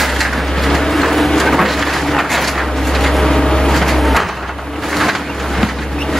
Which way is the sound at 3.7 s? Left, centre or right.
Centre.